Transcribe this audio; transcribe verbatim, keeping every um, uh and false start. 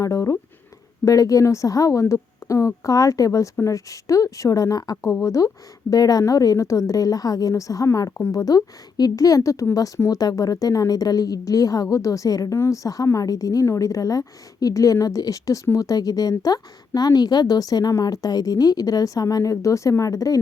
ಮಾಡೋರು ಬೆಳಗ್ಗೆನೂ ಸಹ ಒಂದು ಕಾಲು ಟೇಬಲ್ ಸ್ಪೂನಷ್ಟು ಸೋಡಾನ ಹಾಕ್ಕೋಬೋದು. ಬೇಡ ಅನ್ನೋರು ಏನೂ ತೊಂದರೆ ಇಲ್ಲ, ಹಾಗೇನೂ ಸಹ ಮಾಡ್ಕೊಬೋದು. ಇಡ್ಲಿ ಅಂತೂ ತುಂಬ ಸ್ಮೂತಾಗಿ ಬರುತ್ತೆ. ನಾನು ಇದರಲ್ಲಿ ಇಡ್ಲಿ ಹಾಗೂ ದೋಸೆ ಎರಡನ್ನೂ ಸಹ ಮಾಡಿದ್ದೀನಿ. ನೋಡಿದ್ರಲ್ಲ ಇಡ್ಲಿ ಅನ್ನೋದು ಎಷ್ಟು ಸ್ಮೂತಾಗಿದೆ ಅಂತ. ನಾನೀಗ ದೋಸೆನ ಮಾಡ್ತಾಯಿದ್ದೀನಿ. ಇದರಲ್ಲಿ ಸಾಮಾನ್ಯವಾಗಿ ದೋಸೆ ಮಾಡಿದ್ರೆ.